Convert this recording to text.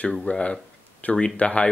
to read the high